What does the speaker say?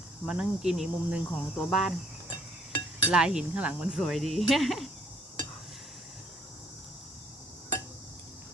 มานั่งกินอีกมุมหนึ่งของตัวบ้าน ลายหินข้างหลังมันสวยดี